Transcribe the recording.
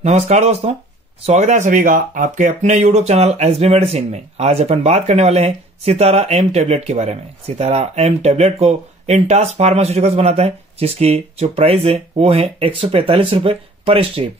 नमस्कार दोस्तों, स्वागत है सभी का आपके अपने YouTube channel SB medicine में। आज अपन बात करने वाले हैं सितारा एम टेबलेट के बारे में। सितारा एम टेबलेट को इंटास फार्मास्यूटिकल्स बनाता है, जिसकी जो प्राइस है वो है 145 रुपए पर स्ट्रिप।